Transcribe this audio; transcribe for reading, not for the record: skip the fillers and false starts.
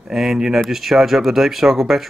And, you know, just charge up the deep cycle battery.